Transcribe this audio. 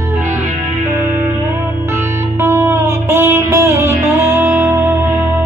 (no speech)